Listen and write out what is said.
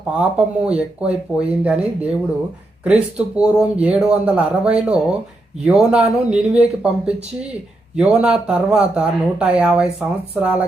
పాపము ఎక్కువైపోయింది అని దేవుడు క్రీస్తు పూర్వం 760లో యోనాను నినివేకి పంపించి, యోనా తర్వాత 150 సంవత్సరాల